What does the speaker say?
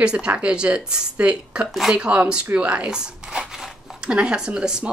Here's the package. They call them screw eyes. And I have some of the small